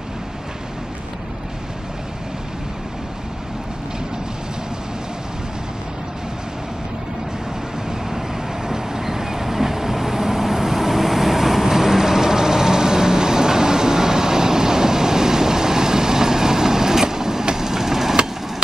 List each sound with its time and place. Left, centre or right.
8.6 s vehicle: centre